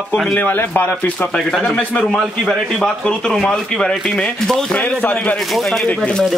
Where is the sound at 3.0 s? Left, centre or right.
Centre.